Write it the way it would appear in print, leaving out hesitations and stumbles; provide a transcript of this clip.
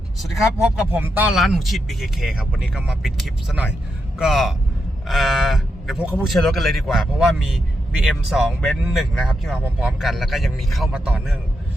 สวัสดีครับ พบกับผมต้อนร้านหูฉีด BKK ครับ วันนี้ก็มาปิดคลิปซะหน่อย ก็ เดี๋ยวพบกับผู้ใช้รถกันเลยดีกว่า เพราะว่ามี BM 2 Benz 1นะครับ ที่มาพร้อมๆกัน แล้วก็ยังมีเข้ามาต่อเนื่อง